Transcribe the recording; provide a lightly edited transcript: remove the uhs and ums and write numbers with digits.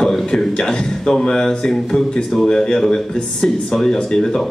Kukar. De med sin punkhistoria redo vet precis vad vi har skrivit om.